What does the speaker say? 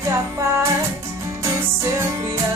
A paz do seu Criador.